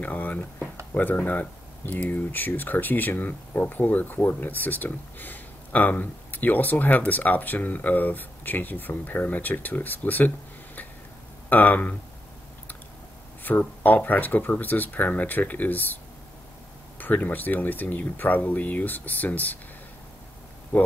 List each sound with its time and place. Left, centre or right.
0.0 s speech: left
11.4 s speech: left
13.4 s speech: left
17.0 s speech: left
20.7 s speech: left